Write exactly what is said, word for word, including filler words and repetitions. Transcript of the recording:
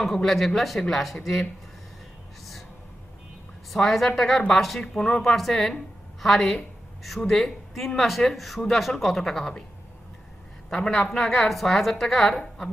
অঙ্কগুলো যেগুলো সেগুলো আসে যে ছয় হাজার টাকার বার্ষিক পনেরো পার্সেন্ট হারে সুদে তিন মাসের সুদ আসল কত টাকা হবে। তার মানে আপনার ছয় হাজার টাকার।